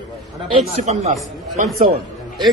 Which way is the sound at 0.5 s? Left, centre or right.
Right.